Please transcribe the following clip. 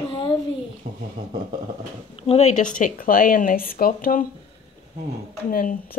Heavy. Well, they just take clay and they sculpt them. And then